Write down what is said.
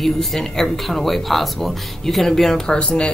Abused in every kind of way possible. You can have been a person that